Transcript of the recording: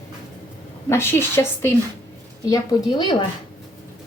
На 6 частин я поділила.